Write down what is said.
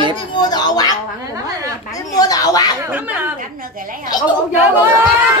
Đi mua đồ bán. Đi mua đồ bán. Vô.